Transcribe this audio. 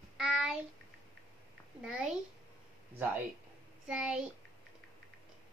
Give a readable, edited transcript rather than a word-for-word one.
Ai đấy? Dạy. Dạy.